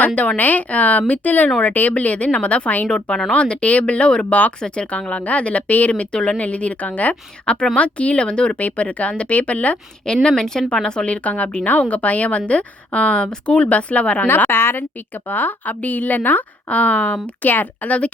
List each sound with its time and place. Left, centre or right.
0.2 s a woman's voice: left
2.8 s a woman's voice: left
5.9 s a woman's voice: left
7.4 s a woman's voice: left
10.2 s a woman's voice: centre; by 14.3 s left
14.3 s a woman's voice: left
14.5 s a woman's voice: left
15.3 s a woman's voice: left
16.6 s a woman's voice: left
17.4 s a woman's voice: left